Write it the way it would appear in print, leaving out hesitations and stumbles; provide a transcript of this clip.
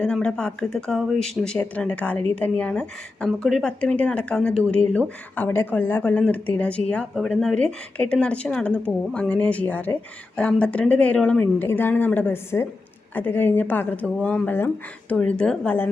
നമ്മുടെ പാക്കരത്തുകാവ് വിഷ്ണു ക്ഷേത്രമുണ്ട്, കാലടി തന്നെയാണ്. നമുക്കൊരു 10 മിനിറ്റ് നടക്കാവുന്ന ദൂരമേ ഉള്ളൂ. അവിടെ കൊല്ലാ കൊല്ലം നിർത്തിയിടുക ചെയ്യുക. അപ്പോൾ ഇവിടെ നിന്ന് അവർ കെട്ട് നിറച്ച് നടന്ന് പോവും, അങ്ങനെയാണ് ചെയ്യാറ്. ഒരു 52 പേരോളം ഉണ്ട്. ഇതാണ് നമ്മുടെ ബസ്. അത് കഴിഞ്ഞ് പാക്കരത്തുകാവ് അമ്പലം തൊഴുത് വലം.